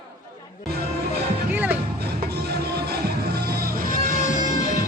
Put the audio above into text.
கீழே வை.